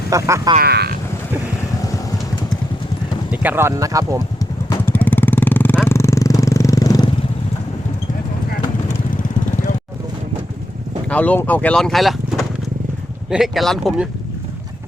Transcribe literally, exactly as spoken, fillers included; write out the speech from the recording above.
นี่กระรอนนะครับผม ฮะ เอาลงเอาแกลลอนใครล่ะ นี่แกลลอนผมอยู่